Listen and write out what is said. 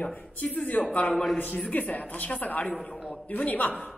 は秩序から生まれる静けさや確かさがあるように思うっていうふうに、まあ、